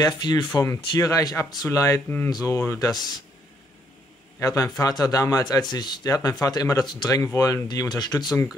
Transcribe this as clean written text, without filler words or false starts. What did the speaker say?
Sehr viel vom Tierreich abzuleiten, so dass er hat meinem Vater damals, er hat meinen Vater immer dazu drängen wollen, die Unterstützung